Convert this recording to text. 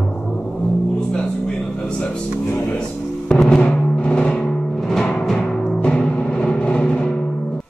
Och då spänns ju skinnet, eller släpps givetvis.